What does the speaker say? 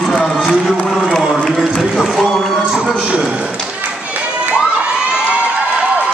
Junior Winter Guard, you may take the floor in exhibition.